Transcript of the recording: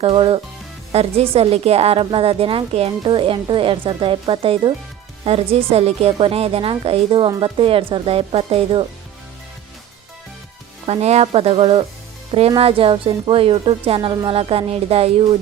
ಅರ್ಜಿ ಸಲ್ಲಿಕೆ ಆರಂಭದ ದಿನಾಂಕ 8-8-2025. ಅರ್ಜಿ ಸಲ್ಲಿಕೆ ಕೊನೆಯ ದಿನಾಂಕ 5-9-2025. ಕೊನೆಯ ಪದಗಳು. ಪ್ರೇಮ jobs info YouTube channel ಮೂಲಕ ನೀಡಿದ ಈ.